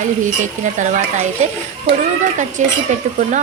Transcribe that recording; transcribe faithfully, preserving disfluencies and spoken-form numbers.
Heat ఎక్కిన తర్వాత అయితే పొడవుగా కట్ చేసి పెట్టుకున్న.